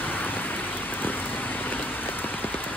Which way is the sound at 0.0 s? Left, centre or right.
Left.